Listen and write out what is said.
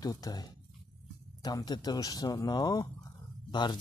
Tutaj. Tamte to już są, no, bardzo.